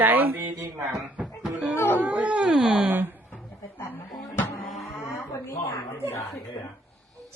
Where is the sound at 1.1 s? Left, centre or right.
Centre.